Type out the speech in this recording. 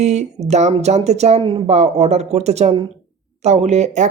দাম জানতে চান বা অর্ডার করতে চান তাহলে।